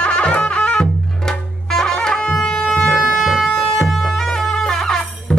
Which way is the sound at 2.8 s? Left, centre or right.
Centre.